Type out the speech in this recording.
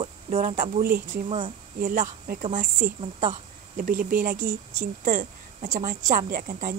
Diorang tak boleh terima. Yelah, mereka masih mentah. Lebih-lebih lagi cinta. Macam-macam dia akan tanya.